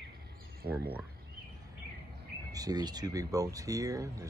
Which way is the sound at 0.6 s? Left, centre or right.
Right.